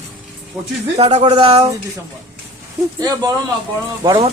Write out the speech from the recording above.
25 দিন। টাটা করে দাও। এ বড় মা, বড় মা। বড় মা।